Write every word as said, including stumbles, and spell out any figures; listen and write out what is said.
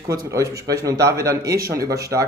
Kurz mit euch besprechen und da wir dann eh schon über starke